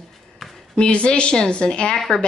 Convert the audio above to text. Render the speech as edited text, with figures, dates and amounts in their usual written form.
Musicians and acrobats.